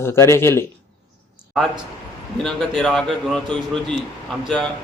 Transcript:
सहकार्य केले. आज दिनांक 13 ऑगस्ट 2024 रोजी आमच्या.